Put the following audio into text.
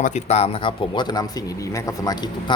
มาติดตามนะครับ ผมก็จะนำสิ่งดีๆมาให้กับสมาชิกทุกท่าน